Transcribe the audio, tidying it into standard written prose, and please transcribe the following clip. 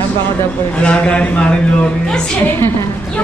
Ang bango daw po. Alaga ni Maring Lomi. Kasi, yung